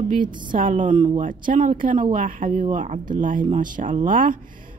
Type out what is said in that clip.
Beauty Salon waa channelkana, waa Xabiibo Cabdulaahi, maasha Allah.